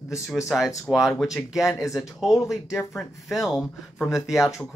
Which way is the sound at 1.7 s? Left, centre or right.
Left.